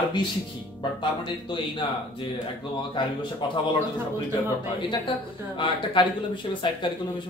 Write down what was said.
আরবি শিখি, বাট তার মানে তো এই না যে একদম আমাকে আরবি ভাষায় কথা বলার জন্য সব প্রিপেয়ার করতে হয়। এটা একটা কারিকুলাম হিসেবে, সাইড কারিকুলাম হিসেবে।